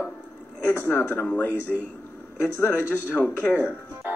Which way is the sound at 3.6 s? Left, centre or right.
Right.